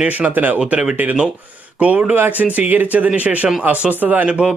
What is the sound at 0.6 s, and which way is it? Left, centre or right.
Speech, centre.